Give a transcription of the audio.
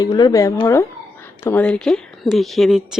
এগুলোর ব্যবহারও তোমাদেরকে দেখিয়ে দিচ্ছি।